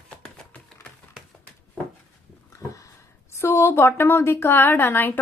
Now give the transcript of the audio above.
So bottom of the card, a Knight.